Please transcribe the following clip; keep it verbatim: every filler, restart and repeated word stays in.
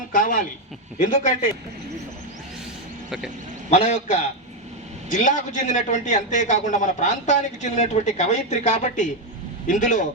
కావాలి. ఎందుకంటే ఓకే. మన యొక్క జిల్లాకు చెందినటువంటి, అంతేకాకుండా మన ప్రాంతానికి చెందినటువంటి కవయిత్రి కాబట్టి ఇందులో.